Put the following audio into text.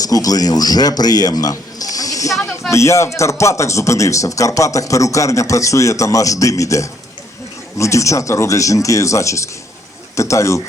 Скуплені, вже приємно. Я в Карпатах зупинився. В Карпатах перукарня працює, там аж дим іде. Ну, дівчата роблять, жінки зачіски. Питаю,